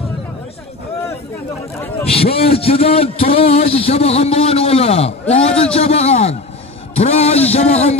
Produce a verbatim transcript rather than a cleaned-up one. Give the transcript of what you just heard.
Sho'rchidan Tura Hoji Shabaxon buvani o'g'li Odil Shabaxon, Tura Hoji Shabaxon.